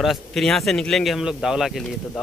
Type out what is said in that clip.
फिर यहाँ से निकलेंगे हम लोग दावला के लिए। तो।